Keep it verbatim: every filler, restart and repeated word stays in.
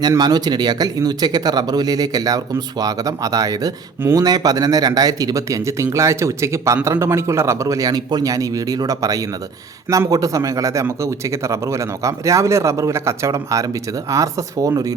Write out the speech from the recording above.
ഞാൻ മനോജ് നെടിയാക്കൽ. ഇന്ന് ഉച്ചയ്ക്കത്തെ റബ്ബർ വിലയിലേക്ക് എല്ലാവർക്കും സ്വാഗതം. അതായത് മൂന്ന് പതിനൊന്ന് രണ്ടായിരത്തി ഇരുപത്തി അഞ്ച് തിങ്കളാഴ്ച ഉച്ചയ്ക്ക് പന്ത്രണ്ട് മണിക്കുള്ള റബ്ബർ വിലയാണ് ഇപ്പോൾ ഞാൻ ഈ വീഡിയോയിലൂടെ പറയുന്നത്. നമുക്കൊട്ടും സമയം കളയാതെ നമുക്ക് ഉച്ചയ്ക്കത്തെ റബ്ബർ വില നോക്കാം. രാവിലെ റബ്ബർ വില കച്ചവടം ആരംഭിച്ചത് R S S ഫോറിന് ഒരു.